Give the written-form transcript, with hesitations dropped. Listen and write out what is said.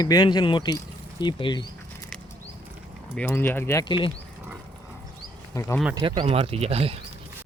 બેન છે ને મોટી, એ પડી. બેહુન જાક જાકી લે, હમણાં ઠેકડા મારતી જાય.